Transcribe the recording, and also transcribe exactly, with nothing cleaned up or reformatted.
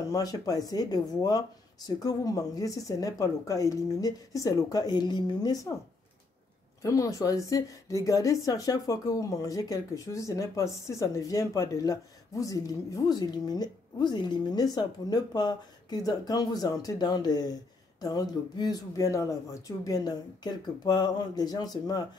Ne marche pas, essayez de voir ce que vous mangez. Si ce n'est pas le cas, éliminez. Si c'est le cas, éliminez ça. Vraiment, choisissez, regardez ça chaque fois que vous mangez quelque chose, si ce n'est pas, si ça ne vient pas de là, vous éliminez, vous éliminez, vous éliminez ça pour ne pas que quand vous entrez dans des, dans le bus ou bien dans la voiture ou bien dans quelque part, on, les gens se mettent.